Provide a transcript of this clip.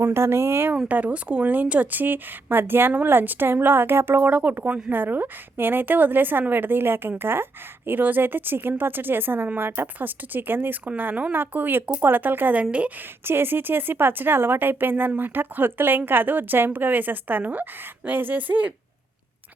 కొట్టుకుంటానే ఉంటారు. స్కూల్ నుంచి వచ్చి మధ్యాహ్నం లంచ్ టైంలో ఆ గ్యాప్లో కూడా కొట్టుకుంటున్నారు. నేనైతే వదిలేసాను విడదీయలేక. ఇంకా ఈరోజైతే చికెన్ పచ్చడి చేశాను అనమాట. ఫస్ట్ చికెన్ తీసుకున్నాను. నాకు ఎక్కువ కొలతలు కాదండి, చేసి చేసి పచ్చడి అలవాటు అయిపోయింది అనమాట. కొలతలు ఏం కాదు, ఉజ్జాయింపుగా వేసేస్తాను. వేసేసి.